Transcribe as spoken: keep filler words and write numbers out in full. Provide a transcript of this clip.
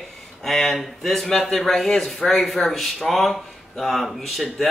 And this method right here is very, very strong. Um, you should definitely